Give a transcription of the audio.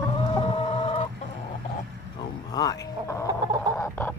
Oh my.